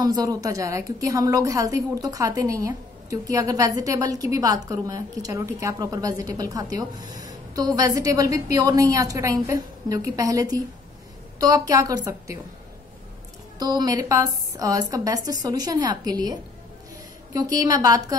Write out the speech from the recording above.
कमजोर होता जा रहा है, क्योंकि हम लोग हेल्थी फूड तो खाते नहीं है। क्योंकि अगर वेजिटेबल की भी बात करूं मैं कि चलो ठीक है आप प्रॉपर वेजिटेबल खाते हो, तो वेजिटेबल भी प्योर नहीं है आज के टाइम पे जो कि पहले थी, तो आप क्या कर सकते हो? तो मेरे पास इसका बेस्ट सोल्यूशन है आपके लिए, क्योंकि मैं बात कर